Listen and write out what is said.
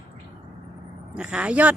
นะคะ ยอด